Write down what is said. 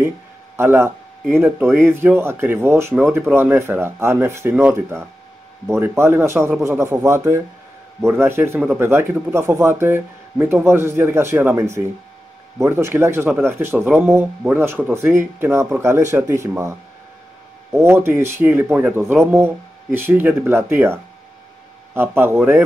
Αλλά είναι το ίδιο ακριβώς με ό,τι προανέφερα. Ανευθυνότητα. Μπορεί πάλι ένας άνθρωπος να τα φοβάται, μπορεί να έχει έρθει με το παιδάκι του που τα φοβάται, μην τον βάζεις στη διαδικασία να αμυνθεί. Μπορεί το σκυλάκι σας να πεταχτεί στο δρόμο, μπορεί να σκοτωθεί και να προκαλέσει ατύχημα. Ό,τι ισχύει λοιπόν για το δρόμο, ισχύει για την πλατεία. Απαγορεύεται.